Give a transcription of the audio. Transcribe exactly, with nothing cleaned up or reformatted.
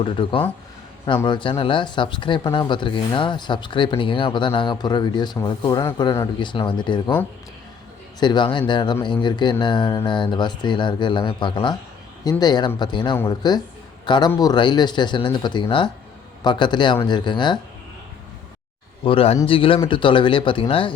போட்டுட்ருக்கோம். நம்மளோட சேனலை சப்ஸ்கிரைப் பண்ணாமல் பார்த்துருக்கீங்கன்னா சப்ஸ்கிரைப் பண்ணிக்கோங்க. அப்போ தான் நாங்கள் போடுற வீடியோஸ் உங்களுக்கு உடனுக்குடன் நோட்டிஃபிகேஷனில் வந்துகிட்டே இருக்கும். சரி வாங்க, இந்த இடம் எங்கே இருக்குது, என்ன இந்த வசதியெல்லாம் இருக்குது எல்லாமே பார்க்கலாம். இந்த இடம் பார்த்திங்கன்னா உங்களுக்கு கடம்பூர் ரயில்வே ஸ்டேஷன்லேருந்து பார்த்திங்கன்னா பக்கத்துலேயே அமைஞ்சிருக்குங்க. ஒரு அஞ்சு கிலோமீட்டர் தொலைவிலே பார்த்திங்கன்னா.